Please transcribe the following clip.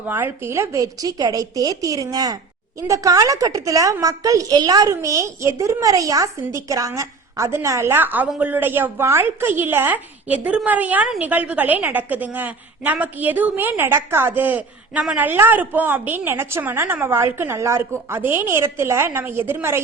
வாழ்க்கையில வெற்றி கிடைத்தே தீருங்க. இந்த காலகட்டத்துல மக்கள் எல்லாருமே எதிர்மறையா சிந்திக்கிறாங்க. அதனால அவங்களுடைய வாழ்க்கையில எதிர்மறையான நிகழ்வுகளே நடக்குதுங்க. நமக்கு எதுவுமே நடக்காது, நம்ம நல்லா இருப்போம் அப்படின்னு நினைச்சோம்னா நம்ம வாழ்க்கை நல்லா இருக்கும். அதே நேரத்துல நம்ம எதிர்மறை.